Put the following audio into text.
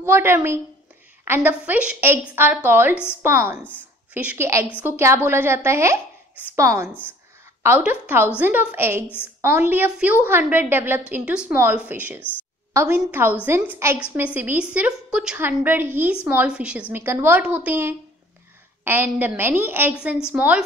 Water में। And the fish eggs are called spawns. Fish के eggs को क्या बोला जाता है? Spawns. Out of thousand of eggs, only a few hundred developed into small fishes. अब इन थाउजेंड्स एग्स में से भी सिर्फ कुछ हंड्रेड ही स्मॉल फिशेस में कन्वर्ट होते हैं। And many eggs and small